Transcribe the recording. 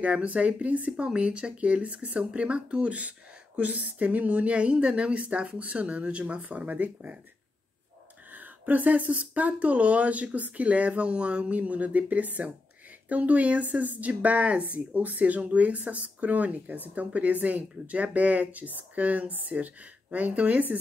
Pegarmos aí principalmente aqueles que são prematuros, cujo sistema imune ainda não está funcionando de uma forma adequada. Processos patológicos que levam a uma imunodepressão. Então, doenças de base, ou sejam, doenças crônicas. Então, por exemplo, diabetes, câncer, né? Então, esses